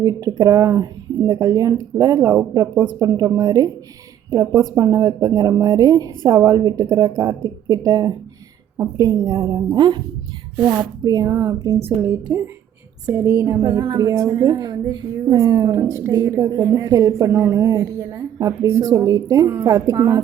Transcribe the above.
விட்டுருக்குறா, இந்த கல்யாணத்துக்குள்ளே love propose பண்ணுற மாதிரி ப்ரப்போஸ் பண்ண வைப்பேங்கிற மாதிரி சவால் விட்டுக்கிறா கார்த்திக் கிட்ட அப்படிங்கிறாங்க. ஓ அப்படியா அப்படின்னு சொல்லிட்டு சரி நம்ம எப்படியாவது தீபாவுக்கு வந்து ஹெல்ப் பண்ணணும் அப்படின்னு சொல்லிட்டு கார்த்திக்.